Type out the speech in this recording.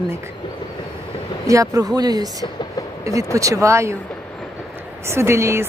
Я прогулююсь, відпочиваю, всюди ліс.